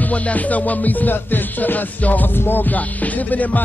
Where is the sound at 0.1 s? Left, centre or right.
Left.